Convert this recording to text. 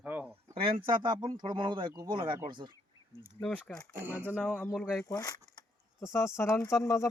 हो हो. तर यांचं आता आपण थोडं म्हणत ऐकू. बोला गायकवाड सर. नमस्कार, माझं नाव अमोल गायकवाड. तसा सरांचा आणि माझा.